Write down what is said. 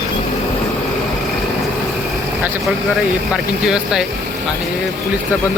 अशा प्रकारे ही पार्किंगची व्यवस्था आहे आणि पोलीसचा बंदोबस्त.